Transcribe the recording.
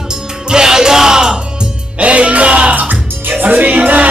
Keaya, eia, Armina.